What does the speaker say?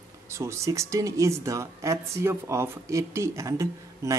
So 16 is the HCF of 80 and 90.